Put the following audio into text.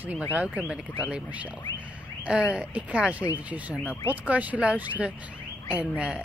Niet meer ruiken en ben ik het alleen maar zelf. Ik ga eens eventjes een podcastje luisteren. En